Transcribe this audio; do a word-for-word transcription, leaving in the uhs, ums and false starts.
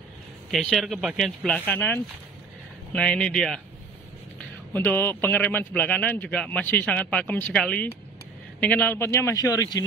Geser ke bagian sebelah kanan. Nah, ini dia. Untuk pengereman sebelah kanan juga masih sangat pakem sekali. Ini knalpotnya masih original.